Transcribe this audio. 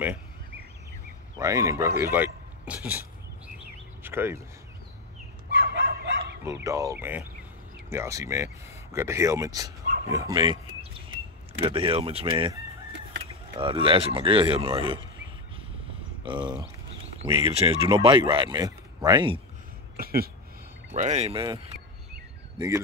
Man. Raining, bro. It's like, it's crazy. Little dog, man. Y'all see, man. We got the helmets. You know what I mean? We got the helmets, man. This is actually my girl helmet right here. We ain't get a chance to do no bike ride, man. Rain. Rain, man. Didn't get a